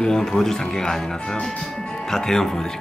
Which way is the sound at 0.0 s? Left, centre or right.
Centre.